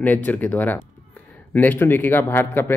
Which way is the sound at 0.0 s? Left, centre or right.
Left.